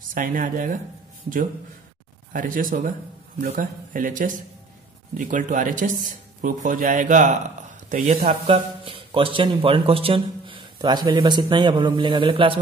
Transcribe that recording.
Sign आ जाएगा, जो RHS होगा हम लोग का LHS equal to RHS proof हो जाएगा। तो ये था आपका question, important question. तो आज के लिए बस इतना ही, अब हम लोग मिलेंगे अगले क्लास में।